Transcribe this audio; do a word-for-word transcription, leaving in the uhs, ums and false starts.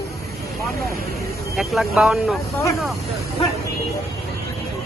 এক লাখ বাউন্ন।